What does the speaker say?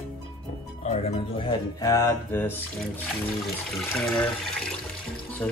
All right, I'm gonna go ahead and add this into this container. So